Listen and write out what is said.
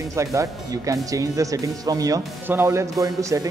Things like that. You can change the settings from here. So now let's go into settings.